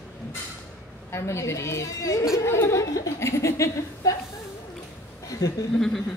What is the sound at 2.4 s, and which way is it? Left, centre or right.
A woman's voice, left.